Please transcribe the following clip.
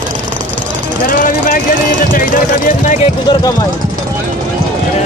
इधर वाला भी माइक दे दीजिए चाचा, इधर का भी एक माइक, एक उधर का माइक।